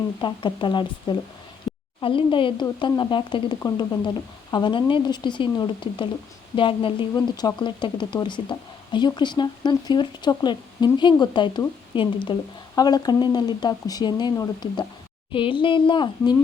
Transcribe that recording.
ಎನ್ನುತ್ತಾ ಕತ್ತಲಾಡಿಸಿದಳು. ಅಲ್ಲಿಂದ ಎದ್ದು ತನ್ನ ಬ್ಯಾಗ್ ತೆಗೆದುಕೊಂಡು ಬಂದನು. ಅವನನ್ನೇ ದೃಷ್ಟಿಸಿ ನೋಡುತ್ತಿದ್ದಳು. ಬ್ಯಾಗ್ನಲ್ಲಿ ಒಂದು ಚಾಕೊಲೇಟ್ ತೆಗೆದು ತೋರಿಸಿದ್ದ. ಅಯ್ಯೋ ಕೃಷ್ಣ, ನನ್ನ ಫೇವರಿಟ್ ಚಾಕೊಲೇಟ್, ನಿಮ್ಗೆ ಹೆಂಗೆ ಗೊತ್ತಾಯಿತು ಎಂದಿದ್ದಳು. ಅವಳ ಕಣ್ಣಿನಲ್ಲಿದ್ದ ಖುಷಿಯನ್ನೇ ನೋಡುತ್ತಿದ್ದ. ಹೇಳಲೇ ಇಲ್ಲ.